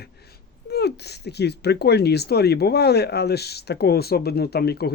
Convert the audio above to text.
Ну, такі прикольні історії бували, але ж такого особливо там якогось.